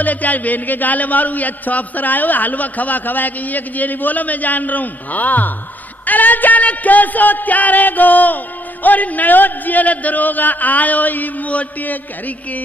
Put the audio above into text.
बोले, "तेरी बहन के गाले मारूं, ये अच्छो अफसर आयो है, हलवा खवा खवा के एक जेल बोलो, मैं जान रहा हूँ।" हाँ। अरे जाने कैसो त्यारे गो और नयो जेल दरोगा आयो ई मोटे घर के।